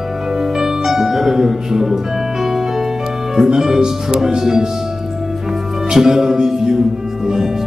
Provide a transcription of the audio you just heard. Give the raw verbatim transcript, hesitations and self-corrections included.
Whenever you're in trouble, remember His promises to never leave you alone.